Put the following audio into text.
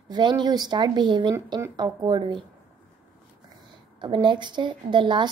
When you start behaving in awkward way. अब next है the last.